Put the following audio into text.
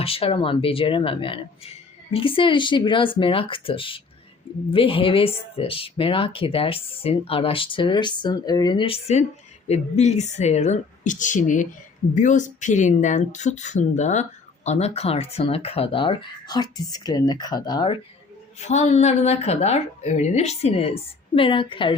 Başaramam, beceremem yani. Bilgisayar işi biraz meraktır ve hevestir. Merak edersin, araştırırsın, öğrenirsin ve bilgisayarın içini BIOS pilinden tutun da anakartına kadar, hard disklerine kadar, fanlarına kadar öğrenirsiniz. Merak her